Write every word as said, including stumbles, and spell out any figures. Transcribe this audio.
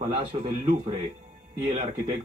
Palacio del Louvre y el arquitecto.